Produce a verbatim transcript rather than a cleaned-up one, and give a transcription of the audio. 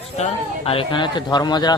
আর এখানে হচ্ছে ধর্মরাজ।